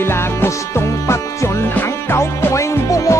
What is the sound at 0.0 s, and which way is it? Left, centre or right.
Music, left.